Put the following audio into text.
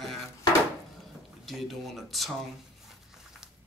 We did on the tongue.